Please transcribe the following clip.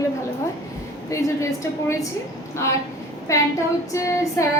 ভালো হয়। তো এই যে ড্রেসটা পরেছি, আর প্যান্টটা হচ্ছে সারা।